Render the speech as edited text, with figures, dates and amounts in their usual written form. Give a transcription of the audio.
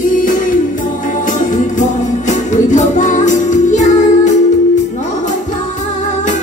我血狂，回头吧，因我害怕。